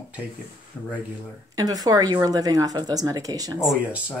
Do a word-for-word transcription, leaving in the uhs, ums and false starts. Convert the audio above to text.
Take it regular. And before, you were living off of those medications? Oh, yes.